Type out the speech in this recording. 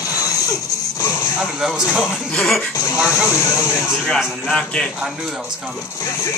I knew that was coming. I really did. You got lucky. I knew that was coming.